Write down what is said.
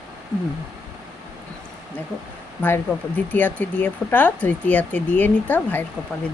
দেখো ভাইয়ের কপাল দ্বিতীয়াতে দিয়ে ফোঁটা, তৃতীয়াতে দিয়ে নিতা, ভাইয়ের কপালে।